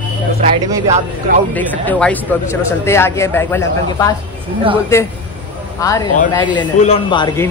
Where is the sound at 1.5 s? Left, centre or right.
Centre.